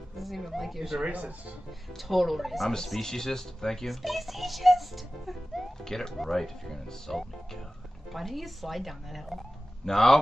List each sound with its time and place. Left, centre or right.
0.2 s a child's voice: centre
1.0 s speech: right
2.0 s a child's voice: centre
3.0 s a child's voice: centre
5.9 s a child's voice: centre